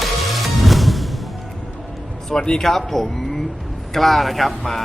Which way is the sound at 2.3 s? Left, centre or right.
Left.